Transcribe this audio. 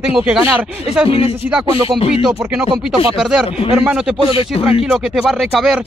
Tengo que ganar. Esa es mi necesidad cuando compito, porque no compito para perder. Hermano, te puedo decir tranquilo que te va a recaber.